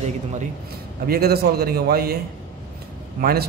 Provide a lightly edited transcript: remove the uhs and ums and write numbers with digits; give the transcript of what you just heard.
जाएगी तुम्हारी। अब ये कैसे सॉल्व करेंगे, y है माइनस।